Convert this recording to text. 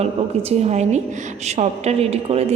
গল্প কিছুই হয়নি, সবটা রেডি করে।